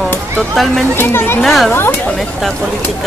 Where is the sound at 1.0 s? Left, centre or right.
Left.